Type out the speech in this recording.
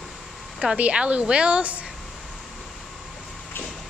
Got the alloy wheels.